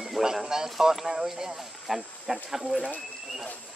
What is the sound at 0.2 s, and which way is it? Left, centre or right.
Speech, centre.